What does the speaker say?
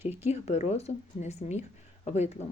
Яких би розум не зміг витлумачити.